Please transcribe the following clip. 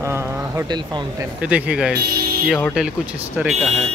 Hotel fountain, ये देखिए guys, ये होटल कुछ इस तरह का है।